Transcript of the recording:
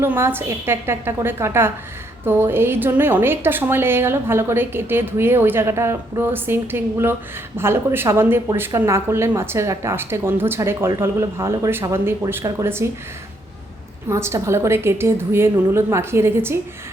মাছ একটা একটা একটা করে কাটা, তো এই জন্যই অনেকটা সময় লেগে গেল। ভালো করে কেটে ধুয়ে ওই জায়গাটা পুরো সিঙ্ক টিঙ্কগুলো ভালো করে সাবান দিয়ে পরিষ্কার না করলে মাছের একটা আষ্টে গন্ধ ছাড়ে। কলটলগুলো ভালো করে সাবান দিয়ে পরিষ্কার করেছি। মাছটা ভালো করে কেটে ধুয়ে নুন হলুদ মাখিয়ে রেখেছি।